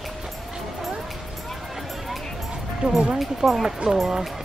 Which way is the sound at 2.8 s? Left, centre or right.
Right.